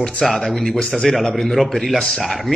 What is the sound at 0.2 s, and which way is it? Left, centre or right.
A man's voice, centre.